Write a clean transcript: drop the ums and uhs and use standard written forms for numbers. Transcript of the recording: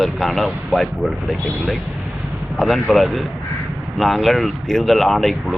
அதற்கான வாய்ப்புகள் கிடைக்கவில்லை. அதன் பிறகு நாங்கள் தேர்தல் ஆணைக்குழு.